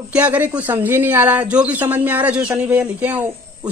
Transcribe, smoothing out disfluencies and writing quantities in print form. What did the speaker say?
क्या करें, कुछ समझ ही नहीं आ रहा है। जो भी समझ में आ रहा है, जो सनी भैया लिखे हैं।